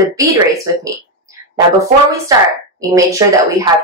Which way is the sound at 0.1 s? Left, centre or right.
Centre.